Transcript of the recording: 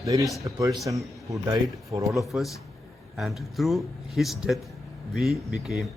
There is a person who died for all of us, and through his death we became